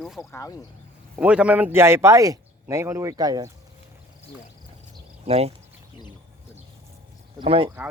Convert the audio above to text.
ดูขาวๆ นี่ โอ้ย ทำไมมันใหญ่ไป ไหน ขอดูใกล้ๆ หน่อย เนี่ย ไหน นี่ ทำไม ขาว